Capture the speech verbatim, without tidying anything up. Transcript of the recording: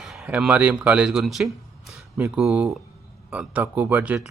ఎంఆర్ఈఎం college గురించి మీకు తక్కువ బడ్జెట్.